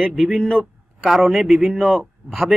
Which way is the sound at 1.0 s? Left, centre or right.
Centre.